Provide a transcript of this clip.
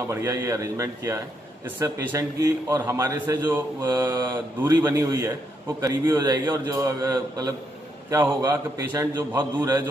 बढ़िया ये अरेंजमेंट किया है। इससे पेशेंट की और हमारे से जो दूरी बनी हुई है वो करीबी हो जाएगी और जो मतलब क्या होगा कि पेशेंट जो बहुत दूर है, जो।